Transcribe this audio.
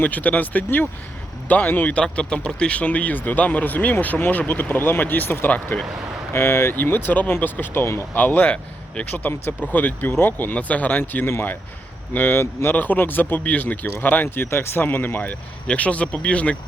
14 днів, да, ну і трактор там практично не їздив. Да, ми розуміємо, що може бути проблема дійсно в тракторі. І ми це робимо безкоштовно. Але якщо там це проходить півроку, на це гарантії немає. На рахунок запобіжників гарантії так само немає. Якщо запобіжник